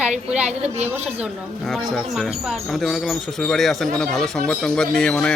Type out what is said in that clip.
শাড়ি পরে আইতে তো বিয়ে বসার জন্য। আচ্ছা আচ্ছা, আমি তো মনে করলাম শ্বশুর বাড়ি আছেন, কোনো ভালো সংবাদ টংবাদ নিয়ে মনে হয়।